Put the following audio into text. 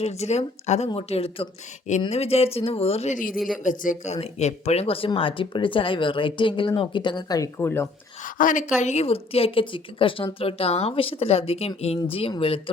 ഫ്രിഡ്ജിൽ അതങ്ങോട്ട് എടുത്തു. ഇന്ന് വിചാരിച്ച് ഇന്ന് വേറൊരു രീതിയിൽ വെച്ചേക്കാന്ന്. എപ്പോഴും കുറച്ച് മാറ്റി പിടിച്ചാൽ വെറൈറ്റി എങ്കിലും നോക്കിയിട്ടങ്ങ് കഴിക്കുമല്ലോ. അങ്ങനെ കഴുകി വൃത്തിയാക്കിയ ചിക്കൻ കഷ്ണത്തിലോട്ട് ആവശ്യത്തിലധികം ഇഞ്ചിയും വെളുത്തുള്ളിയും.